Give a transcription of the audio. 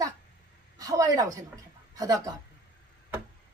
딱 하와이라고 생각해봐. 바닷가 앞에.